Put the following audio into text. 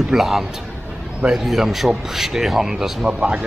Geplant, weil die am Shop stehen haben, dass man Bargeld.